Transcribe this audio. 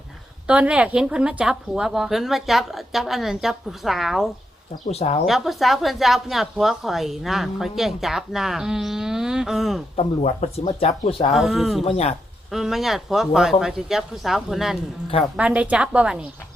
ตอนแรกเห็นเพิ่นมาจับผัวบ่ เพิ่นมาจับ จับอันนั้นจับผู้สาว จับผู้สาว จับผู้สาวเพิ่นจะเอาญาติผัวข่อยนะข่อยแจ้งจับนะ อืม อืม ตำรวจเพิ่นสิมาจับผู้สาว สิมาหยาด อืมมาญาติผัวข่อยข่อยจะจับผู้สาวผู้นั้น ครับ บ้านได้จับบ่บัดนี้